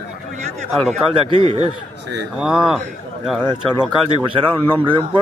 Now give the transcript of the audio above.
Al local de aquí es. Sí. Ah, ya, hecho el local, digo, será un nombre de un pueblo.